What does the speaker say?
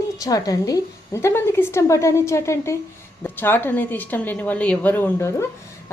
Chat అండి. ఎంతమందికి ఇష్టం బఠానీ చాట్ అంటే? చాట్ అనేది ఇష్టం లేని వాళ్ళు ఎవరు ఉండరు.